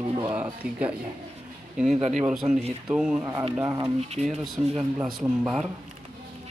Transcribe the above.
2023 ya. Ini tadi barusan dihitung ada hampir 19 lembar.